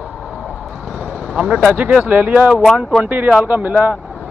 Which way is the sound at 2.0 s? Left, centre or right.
Right.